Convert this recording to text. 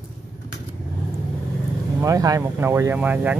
Mới thay một nồi mà vẫn.